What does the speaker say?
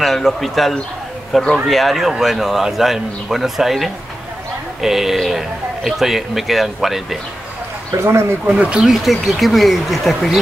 Al hospital ferroviario, bueno, allá en Buenos Aires, me queda en cuarentena. Perdóname, cuando estuviste, ¿qué esta experiencia?